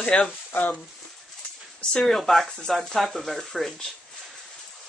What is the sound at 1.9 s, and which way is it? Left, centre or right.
Speech, centre.